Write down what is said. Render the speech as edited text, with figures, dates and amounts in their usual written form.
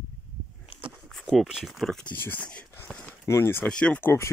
В копчик практически. Ну, не совсем в копчик.